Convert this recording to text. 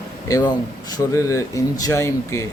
এবং শরীরের এনজাইমকে।